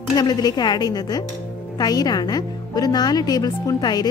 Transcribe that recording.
ഇനി നമ്മളിതിലേക്ക് ആഡ് ചെയ്യുന്നത് തൈരാണ്. ഒരു 4 ടേബിൾ സ്പൂൺ തൈര്.